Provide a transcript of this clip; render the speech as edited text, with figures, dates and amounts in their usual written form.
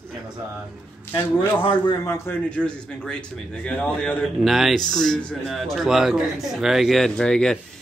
Amazon. And Royal Hardware in Montclair, New Jersey has been great to me. They got all the other nice screws and plug. Very good, very good.